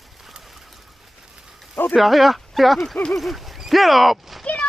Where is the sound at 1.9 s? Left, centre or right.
Centre.